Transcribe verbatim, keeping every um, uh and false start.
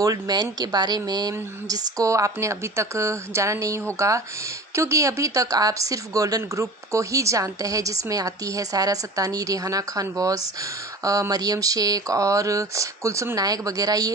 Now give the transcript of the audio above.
Gold man के बारे में, जिसको आपने अभी तक जाना नहीं होगा, क्योंकि अभी तक आप सिर्फ गोल्डन ग्रुप को ही जानते हैं, जिसमें आती है सायरा सत्तानी, रिहाना खान बॉस, मरियम शेख और कुलसुम नायक वगैरह। ये।